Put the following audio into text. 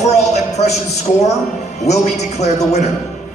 Overall impression score will be declared the winner.